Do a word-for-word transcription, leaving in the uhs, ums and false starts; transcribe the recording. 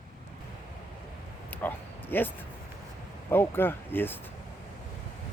O, jest. Pałka jest.